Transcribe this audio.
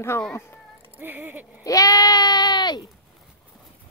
Home. Yay!